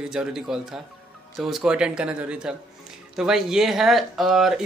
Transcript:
ज़रूरी कॉल था तो उसको अटेंड करना ज़रूरी था। तो भाई ये है। और।